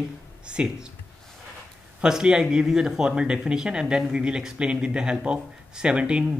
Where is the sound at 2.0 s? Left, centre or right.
Centre.